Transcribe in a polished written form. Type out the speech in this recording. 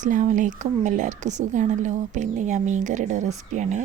അസ്സലാമു അലൈക്കും, എല്ലാവർക്കും സുഖമാണല്ലോ. അപ്പോൾ ഇന്ന് ഞാൻ മീൻകറിയുടെ റെസിപ്പിയാണ്.